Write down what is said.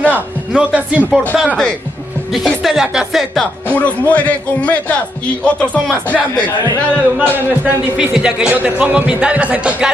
No te es importante. Dijiste la caseta, unos mueren con metas y otros son más grandes. La verdad de Umaga no es tan difícil, ya que yo te pongo mis nalgas en tu cara.